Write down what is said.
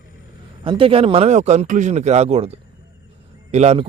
అంతేకాని మనమే ఒక కన్క్లూజన్కి రాకూడదు. ఇలా.